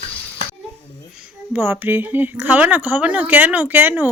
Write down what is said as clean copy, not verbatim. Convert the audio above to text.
বাপরে, খাওয়া না, খাওয়া না, কেন কেন?